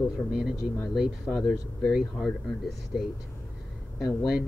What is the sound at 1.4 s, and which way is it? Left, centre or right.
Speech, centre.